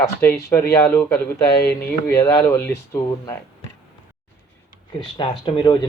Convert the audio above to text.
అష్టైశ్వర్యాలు కలుగుతాయని వేదాలు వల్లిస్తూ ఉన్నాయి. కృష్ణాష్టమి రోజున.